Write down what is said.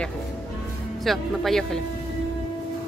Все, мы поехали.